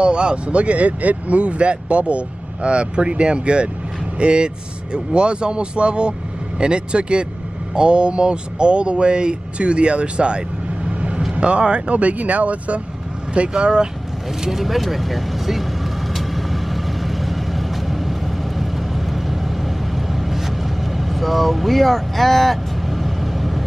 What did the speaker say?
Oh wow, so look at it, it moved that bubble pretty damn good. It was almost level, and it took it almost all the way to the other side. All right, no biggie. Now let's take our handy dandy measurement here. See? So we are at